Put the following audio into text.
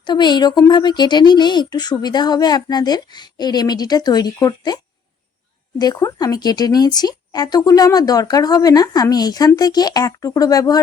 তবে এইরকমভাবে কেটে নিলে একটু সুবিধা হবে আপনাদের এই রেমেডিটা তৈরি করতে। দেখুন, আমি কেটে নিয়েছি। এতগুলো আমার দরকার হবে না, আমি এইখান থেকে এক টুকরো ব্যবহার।